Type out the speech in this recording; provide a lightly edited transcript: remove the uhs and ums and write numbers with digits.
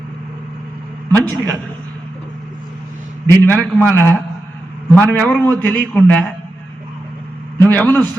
మంచిది కాదు. దీని వెనకమాల మనం ఎవరమో తెలియకుండా నువ్వు యవనస్తు.